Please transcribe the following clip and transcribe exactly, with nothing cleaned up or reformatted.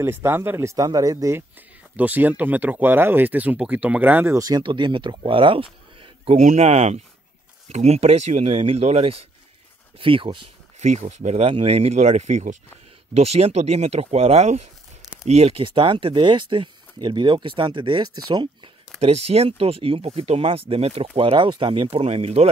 El estándar, el estándar es de doscientos metros cuadrados. Este es un poquito más grande, doscientos diez metros cuadrados, con una, con un precio de nueve mil dólares fijos, fijos, ¿verdad? nueve mil dólares fijos. doscientos diez metros cuadrados. Y el que está antes de este, el video que está antes de este son trescientos y un poquito más de metros cuadrados, también por nueve mil dólares.